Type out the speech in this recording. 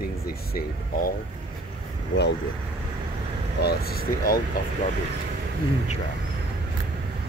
Things they saved, all welded. All off garbage trash.